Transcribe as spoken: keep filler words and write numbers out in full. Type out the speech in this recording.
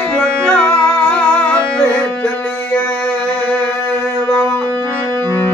लंका पे चलिए।